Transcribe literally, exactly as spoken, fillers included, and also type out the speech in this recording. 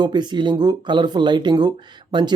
P O P ceiling, colourful lighting, మంచి.